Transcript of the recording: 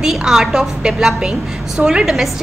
The art of developing solar domestic.